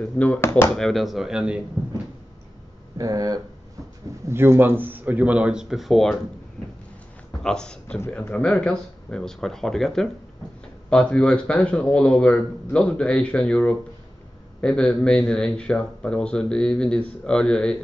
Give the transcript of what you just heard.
There's no fossil evidence of any humans or humanoids before us to enter Americas. It was quite hard to get there. But we were expansion all over, a lot of the Asia and Europe, maybe mainly in Asia, but also even these earlier.